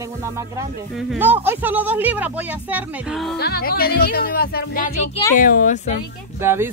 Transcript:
Tengo una más grande. No, hoy solo 2 libras voy a hacer, me dijo. Es que dijo que no iba a hacer mucho. ¿David qué? Qué oso. David.